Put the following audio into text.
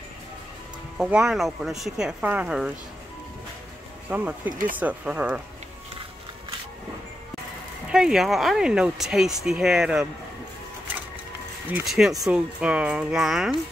A wine opener. She can't find hers. So I'm going to pick this up for her. Hey, y'all. I didn't know Tastee had a utensil line.